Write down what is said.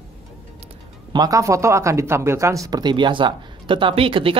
Maka foto akan ditampilkan seperti biasa. Tetapi ketika